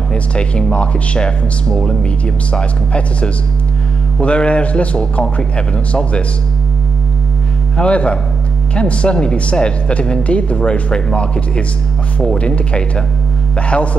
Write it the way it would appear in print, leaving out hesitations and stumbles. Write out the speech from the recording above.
Companies taking market share from small and medium-sized competitors, although there is little concrete evidence of this. However, it can certainly be said that if indeed the road freight market is a forward indicator, the health